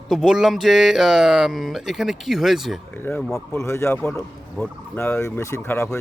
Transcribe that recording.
তো বললাম যে এখানে কি হয়েছে? এটা মকপল হয়ে যাওয়ার পর ভোট না মেশিন খারাপ হয়ে।